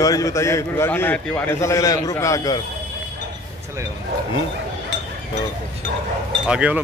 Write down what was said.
तिवारी जी बताइए, तिवारी जी कैसा लग रहा है ग्रुप में आकर? अच्छा लगा। तो आगे हम लोग।